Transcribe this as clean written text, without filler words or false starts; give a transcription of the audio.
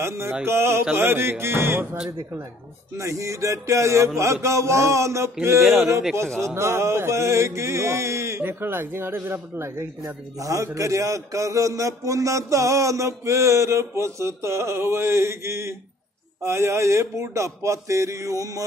का भरगी। बहुत सारे देखने लग गए। नहीं डटा ये भगवान फिर पछतावेगी। देखण लग जाएंगे, अरे मेरा पटन लग जाएगा कितने आदमी। हाँ करया करन पुण्य दान फिर पछतावेगी। आया ये बुढ़ापा तेरी उम्र।